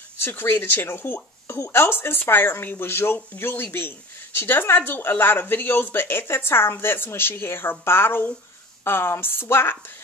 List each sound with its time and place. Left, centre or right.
0.2 s speech: left